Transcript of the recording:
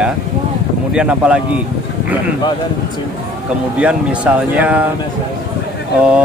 Kemudian apalagi? Kemudian misalnya.